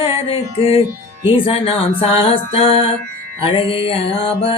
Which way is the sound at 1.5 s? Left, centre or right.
Left.